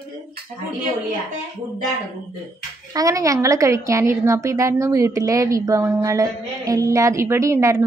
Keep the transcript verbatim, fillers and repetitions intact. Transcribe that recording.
അടിപൊളിയാ, ഗുഡാണ് ഗുഡ്. അങ്ങനെ ഞങ്ങൾ കഴിക്കാനിരുന്നു. അപ്പോൾ ഇതായിരുന്നു വീട്ടിലെ വിഭവങ്ങൾ. എല്ലാ ഇവിടെ ഉണ്ടായിരുന്നു.